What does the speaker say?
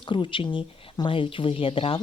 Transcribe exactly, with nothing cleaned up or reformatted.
Скручені, мають вигляд.